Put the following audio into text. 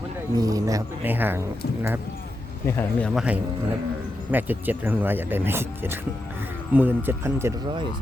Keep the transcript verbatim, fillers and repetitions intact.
มีนะครับในห่างนะครับ ในห่างเนื้อมาให้นะครับแม็กเจ็ดเจ็ดนะว่าอยากได้แม็กเจ็ดเจ็ด หมื่นเจ็ดพันเจ็ดร้อย